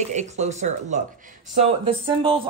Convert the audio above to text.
A closer look. So the symbols